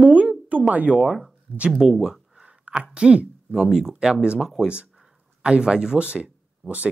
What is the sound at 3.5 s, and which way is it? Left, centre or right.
Speech, centre.